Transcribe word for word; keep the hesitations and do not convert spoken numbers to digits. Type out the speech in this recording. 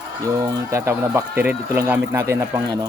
Yung tatawag na Bacterid, ito lang gamit natin na pang ano,